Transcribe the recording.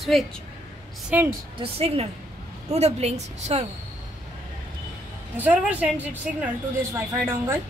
Switch sends the signal to the Blynks server. The server sends its signal to this Wi-Fi dongle.